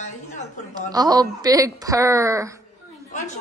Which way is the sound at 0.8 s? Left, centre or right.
Centre.